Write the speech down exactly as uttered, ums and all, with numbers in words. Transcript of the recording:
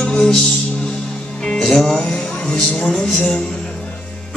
Wish that I was one of them.